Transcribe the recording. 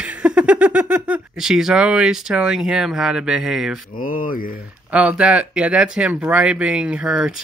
She's always telling him how to behave. Oh, yeah. Oh, that's him bribing her.